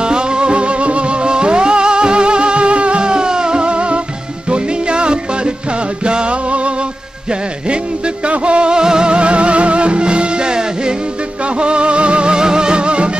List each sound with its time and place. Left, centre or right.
0.0 s music: right
3.1 s music: right
8.3 s music: right
9.1 s music: right